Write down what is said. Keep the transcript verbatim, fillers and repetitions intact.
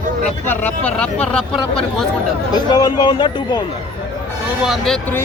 రప్ప రప్ప రప్ప రప్ప రప్ప అని కోసుకుంటారు. పుష్ప వన్ బాగుందా, టూ బాగుందా? టూ బాగుంది, త్రీ.